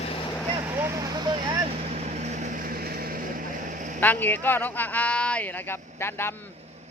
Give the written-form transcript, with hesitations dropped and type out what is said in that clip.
แก้ตัวมันเบิ่งเอง นางเอกก็น้องอาอายนะครับจานดำ